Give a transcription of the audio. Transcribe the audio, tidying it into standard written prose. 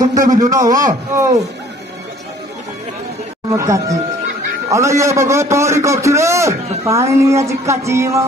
तुम ते भी लूना हुआ। ओ। काची। अरे ये बगो पानी कच्ची रे। पानी नहीं है कच्ची।